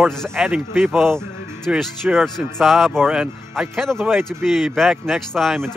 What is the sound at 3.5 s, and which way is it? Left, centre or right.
Speech, centre.